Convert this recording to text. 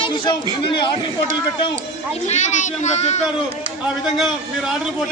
చూసాం, నిన్ననే ఆటల పోటీలు పెట్టాం. డిప్యూటీ సీఎం గారు చెప్పారు, ఆ విధంగా మీరు ఆటల పోటీలు.